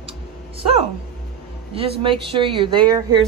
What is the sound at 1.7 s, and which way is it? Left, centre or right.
Speech, centre.